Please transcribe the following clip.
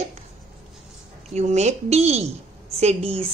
You make D. Say D.